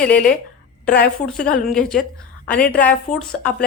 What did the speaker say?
केलेले ड्रायफ्रूट्स घालून घ्यायचेत आणि ड्रायफ्रूट्स आपल्या.